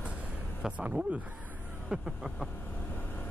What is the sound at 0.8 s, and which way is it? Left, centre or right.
Speech, right.